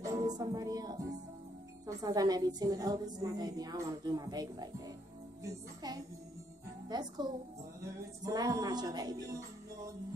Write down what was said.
Baby is somebody else. Sometimes I may be timid. Oh, this is my baby. I don't want to do my baby like that. Okay. That's cool. Tonight I'm not your baby.